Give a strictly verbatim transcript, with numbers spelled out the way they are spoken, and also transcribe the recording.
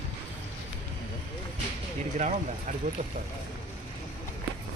వీడికి రావంగా, ఆడికి పోతే వస్తారు.